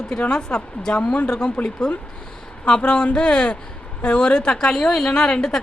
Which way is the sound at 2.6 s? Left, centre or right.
Left.